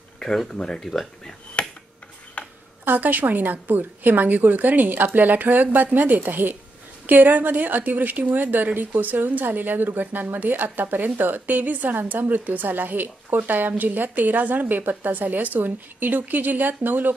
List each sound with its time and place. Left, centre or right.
0.2 s speech: centre
1.6 s a sound: centre
2.8 s a woman's voice: right